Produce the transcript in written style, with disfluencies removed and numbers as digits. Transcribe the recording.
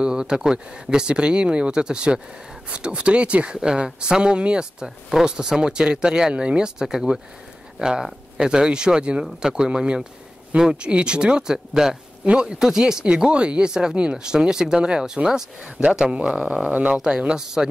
такой гостеприимный, вот это все. В-третьих, само место, просто само территориальное место, как бы, это еще один такой момент. Ну, и четвертое, да. Ну, тут есть и горы, есть равнина, что мне всегда нравилось. У нас, да, там, на Алтае, у нас